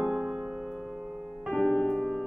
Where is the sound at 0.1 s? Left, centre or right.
Centre.